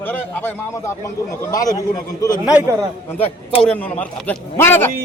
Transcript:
बरं आबाई, मामाचा अपमान करू नको, माझा बी करू नको, तुझा बी नाही करणार. आणि जाय, 94 ला मार, जाय. मार आता.